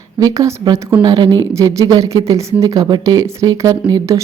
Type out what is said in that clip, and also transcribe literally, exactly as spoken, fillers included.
Vikas బ్రతుకున్నారని judge గారికి తెలిసింది కాబట్టి శ్రీకర్ నిర్దోషి.